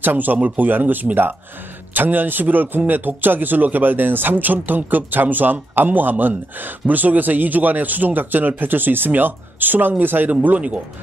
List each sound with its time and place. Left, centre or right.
0.0 s speech: right
10.4 s speech: right